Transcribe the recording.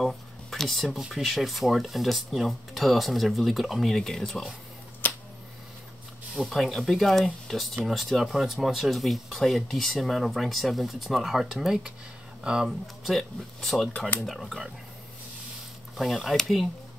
Pretty simple, pretty straightforward, and just, you know, totally awesome is a really good Omni Negate as well. We're playing a big guy, just, you know, steal our opponent's monsters. We play a decent amount of rank 7s. It's not hard to make. So yeah, solid card in that regard. Playing an IP.